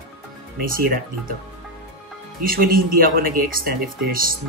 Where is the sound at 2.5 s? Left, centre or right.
Right.